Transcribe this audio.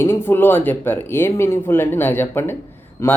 Meaningful అని చెప్పారు. ఏం మీనింగ్ఫుల్ అండి నాకు చెప్పండి. మా